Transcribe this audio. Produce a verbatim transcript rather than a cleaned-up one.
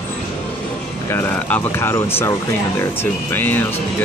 Got uh, avocado and sour cream in there too. Damn, some good.